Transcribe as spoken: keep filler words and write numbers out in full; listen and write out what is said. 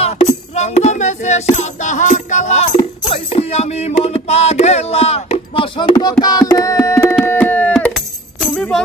রং জমেছে সাদা কালা, হইছি আমি মন পাগেলা বসন্তকালে। তুমি।